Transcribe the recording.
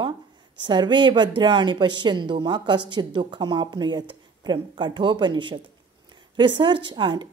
Sarve Bhadrani Pashyantu Ma Kaschid Dukhamapnuyat from Kathopanishad. Research and